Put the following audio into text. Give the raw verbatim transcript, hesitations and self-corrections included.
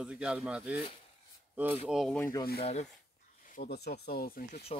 Özü gəlmədi, öz oğlun göndərib. O da çox sağ olsun ki, çox.